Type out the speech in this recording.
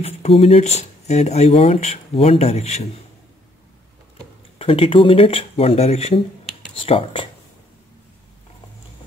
2 minutes and I want one direction. 22 minutes, one direction, start.